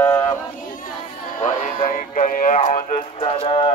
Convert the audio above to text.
Wa ilaika ya'udus salam.